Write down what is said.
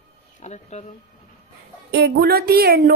আরেকটা রুম। এগুলো দিয়ে।